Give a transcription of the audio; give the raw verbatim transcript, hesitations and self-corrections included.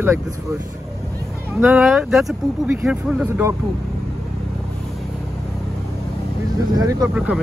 Like this first. No, no, that's a poo-poo. Be careful. That's a dog poop. There's a helicopter coming.